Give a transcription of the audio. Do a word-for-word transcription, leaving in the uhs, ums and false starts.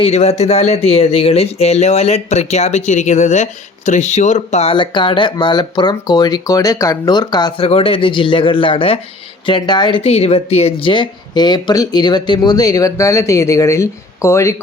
ഇരുപത്തിനാല് തീയതികളിൽ yellow alert പ്രഖ്യാപിച്ചിരിക്കുന്നത് തൃശ്ശൂർ, പാലക്കാട്, മലപ്പുറം, കോഴിക്കോട്, കണ്ണൂർ, കാസർഗോഡ് എന്നീ ജില്ലകളിലാണ്. രണ്ടായിരത്തി ഇരുപത്തിയഞ്ച് ഏപ്രിൽ ഇരുപത്തിമൂന്ന്, ഇരുപത്തിനാല് തീയതികളിൽ കോഴിക്കോട്.